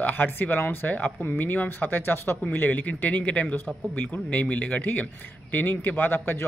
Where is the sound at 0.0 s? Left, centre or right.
Left.